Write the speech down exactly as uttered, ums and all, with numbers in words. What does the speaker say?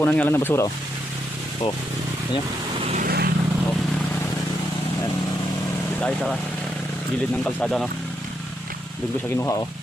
Kunan nga lang ng basura, oh. Oh. Ayan. Oh. Ayan. Dito tayo sa gilid ng kalsada, no. Doon ko siya kinuha, oh.